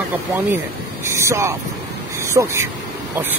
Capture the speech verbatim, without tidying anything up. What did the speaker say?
का पानी है साफ, स्वच्छ और।